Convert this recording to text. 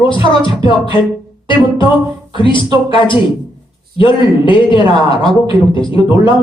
사로잡혀 갈 때부터 그리스도까지 14대라라고 기록되어 있어요. 이거 놀라운.